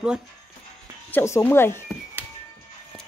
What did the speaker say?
Luôn. Chậu số 10.